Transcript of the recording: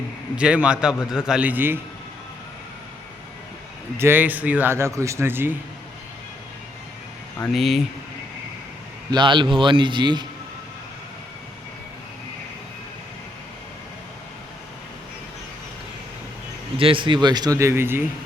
जय माता भद्रकालीजी, जय श्री राधाकृष्णजी आणि लाल भवानीजी. जय श्री वैष्णोदेवीजी.